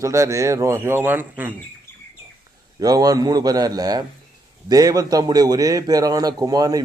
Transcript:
சொல்றாரு யோவான் 3:16 தேவன் தம்முடைய ஒரே பேரான குமாரனை.